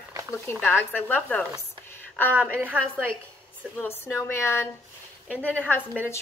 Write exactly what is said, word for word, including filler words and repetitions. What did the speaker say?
looking bags. I love those. Um, and it has like a little snowman, and then it has miniature.